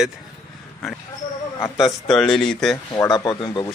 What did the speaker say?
आणि आत्ताच तळलेली इथे वडापाव तुम्ही बघू.